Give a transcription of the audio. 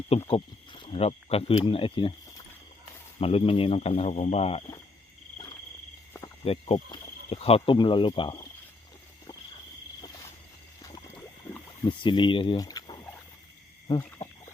ตุ้มกบ รอบกลางคืนนะ FC นะ มาลุ้นมาเยงน้องกันนะครับผมว่า แต่กบจะเข้าตุ้มเราหรือเปล่า มิสซิลีเลยทีเดียว